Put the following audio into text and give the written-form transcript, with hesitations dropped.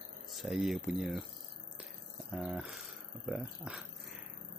Saya punya apa?